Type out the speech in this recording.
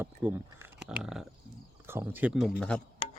กลุ่ม ของเชฟหนุ่มนะครับ